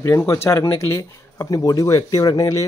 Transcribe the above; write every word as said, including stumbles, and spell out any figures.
Brain को अच्छा रखने के लिए, अपनी बॉडी को एक्टिव रखने के लिए।